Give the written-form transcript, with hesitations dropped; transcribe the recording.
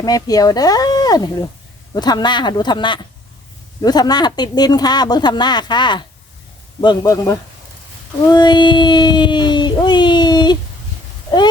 แม่เพียวเด้อนี่ดูดูทำหน้าค่ะดูทำหน้า ดูทำหน้าค่ะติดดินค่ะ เบิ้งทำหน้าค่ะ เบิ้งเบิ้งเบิ้ง อุ้ยอุ้ย อุ้